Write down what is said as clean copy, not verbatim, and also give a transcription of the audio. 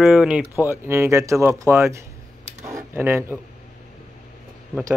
And you plug, and then you get the little plug, and then oh,